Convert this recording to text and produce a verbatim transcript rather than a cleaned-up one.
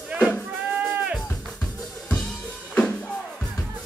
Yeah, Fred!